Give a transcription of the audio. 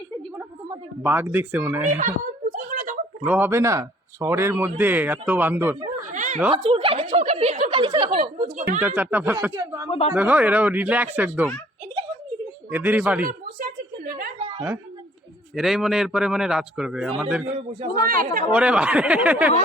বাঘ দেখছে মনে হয়। নো হবে না, শহরের মধ্যে এত বান্দর। নো? তিনটা চারটা পাঁচটা, দেখো এরাও রিল্যাক্স একদম, এদেরই বাড়ি। হ্যাঁ, এরাই মনে এরপরে মানে রাজ করবে আমাদের। ওরে ভাই।